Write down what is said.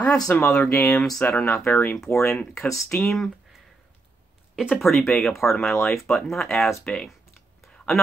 I have some other games that are not very important, because Steam, it's a pretty big a part of my life, but not as big. I'm